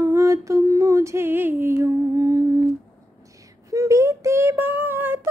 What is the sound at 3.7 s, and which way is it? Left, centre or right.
Child singing, right.